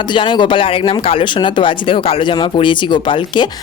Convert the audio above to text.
তো জানোই গোপালের আরেক নাম কালো সোনা, তো আজ দেখো কালো জামা পরিয়েছি গোপালকে।